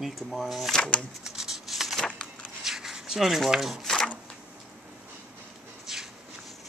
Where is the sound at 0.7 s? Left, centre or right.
Centre.